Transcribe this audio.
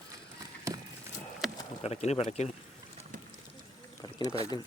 പിടയ്ക്കണ് പിടയ്ക്കണ് പിടയ്ക്കണ് പിടയ്ക്കണ്.